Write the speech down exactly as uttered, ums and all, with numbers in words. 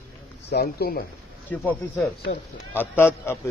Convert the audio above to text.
सांगतो ना chief officer, आता.